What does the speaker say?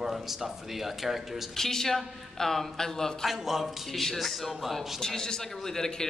And stuff for the characters. Keisha, I love Keisha. I love Keisha so much. Cool. She's just like a really dedicated